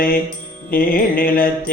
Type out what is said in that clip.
நீழ்நிலத்தே.